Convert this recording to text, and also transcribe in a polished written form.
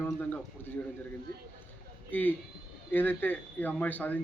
విజయవంతంగా పూర్తి చేయడం జరిగింది. ఈ ఏదైతే ఈ అమ్మాయి సాధించిన.